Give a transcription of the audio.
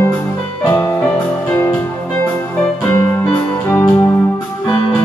(no speech)